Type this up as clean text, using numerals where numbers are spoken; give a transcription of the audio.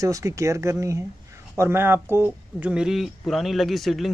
उसकी केयर करनी है। और मैं आपको जो मेरी पुरानी लगी सीडलिंग।